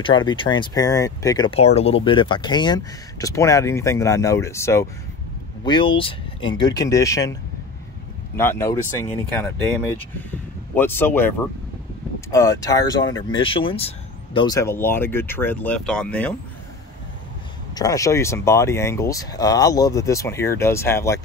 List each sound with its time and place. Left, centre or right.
0.0 s speech: centre
8.4 s speech: centre
10.8 s speech: centre
12.3 s speech: centre
17.7 s speech: centre